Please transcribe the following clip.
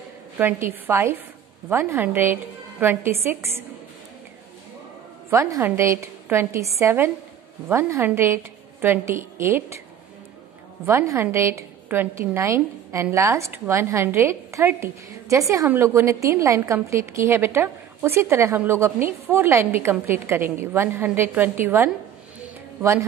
25, 126, 127, 128, 129 and last 130। जैसे हम लोगों ने 3 लाइन कंप्लीट की है बेटा, उसी तरह हम लोग अपनी 4 लाइन भी कंप्लीट करेंगे। 121, 1।